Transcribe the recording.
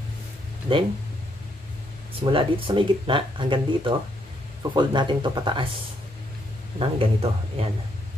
Then, simula dito sa may gitna hanggang dito, fold natin to pataas ng ganito. Ayan.